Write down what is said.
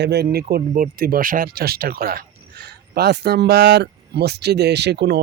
সাহেবের নিকটবর্তী বসার চেষ্টা করা। 5 নাম্বার, মসজিদে এসে কোনো